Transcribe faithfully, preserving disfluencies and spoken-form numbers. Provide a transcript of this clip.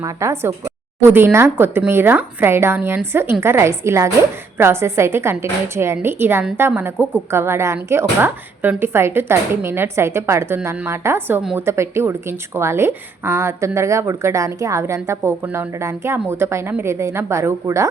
So పుదీనా, కొత్తిమీర, fried onions ఇంకా రైస్, ఇలాగే ప్రాసెస్ అయితే కంటిన్యూ చేయండి. ఇదంతా మనకు కుక్ అవ్వడానికి ఒక twenty five to thirty minutes అయితే పడుతుందన్నమాట. సో మూత పెట్టి ఉడికించుకోవాలి. తొందరగా ఉడకడానికి, ఆవిరంతా పోకుండా ఉండడానికి ఆ మూత పైన మీరు ఏదైనా బరువు కూడా.